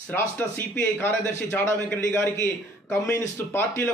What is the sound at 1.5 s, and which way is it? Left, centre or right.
Speech, left.